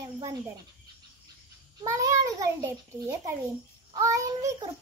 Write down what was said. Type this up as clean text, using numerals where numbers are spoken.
വന്ദനം. മലയാളികളുടെ പ്രിയ കവി ONV Kurup.